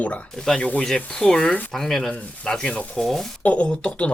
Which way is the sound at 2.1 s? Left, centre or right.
Left.